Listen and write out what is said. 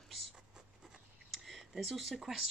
There's also questions.